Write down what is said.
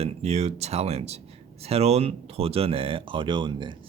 New challenge. 새로운 도전에 어려운 일.